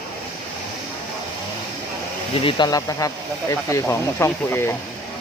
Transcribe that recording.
ยินดีต้อนรับนะครับ FC ของช่องครูเอ